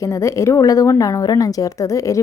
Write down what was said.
എരിവുള്ളത് കൊണ്ടാണ് ഒരെണ്ണം ചേർത്തത്.